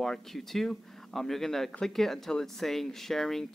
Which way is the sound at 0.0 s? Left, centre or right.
Centre.